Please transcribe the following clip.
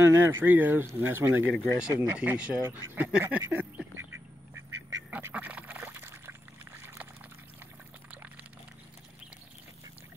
Running out of Fritos, and that's when they get aggressive in the TV show.